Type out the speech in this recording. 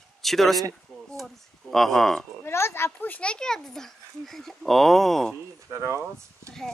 چی درست؟ آها. راز اپوش نگرد. اوه. دراز.